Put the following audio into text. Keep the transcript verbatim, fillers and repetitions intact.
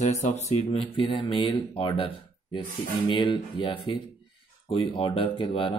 Process of seed में फिर है मेल ऑर्डर, जैसे ईमेल या फिर कोई ऑर्डर के द्वारा।